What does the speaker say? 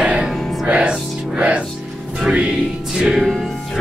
Rest, rest, 3, 2,